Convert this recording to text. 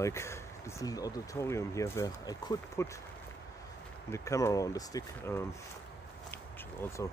Like this little auditorium here where I could put the camera on the stick, which is also